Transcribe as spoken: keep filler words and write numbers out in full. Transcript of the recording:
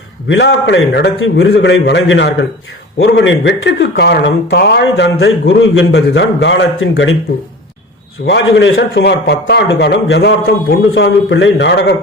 விழாக்களை நடத்தி விருதுகளை வழங்கினார்கள். ஒருவனின் வெற்றிக்கு காரணம் தாய், தந்தை, குரு என்பதுதான் காலத்தின் கணிப்பு. சிவாஜி கணேசன் சுமார் பத்தாண்டு காலம் யதார்த்தம் பொன்னுசாமி பிள்ளை நாடக.